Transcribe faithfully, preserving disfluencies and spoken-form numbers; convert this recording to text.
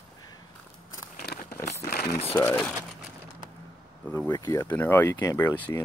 That's the inside of the wickiup in there. Oh, you can't barely see.